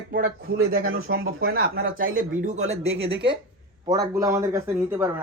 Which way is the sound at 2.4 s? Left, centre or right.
Right.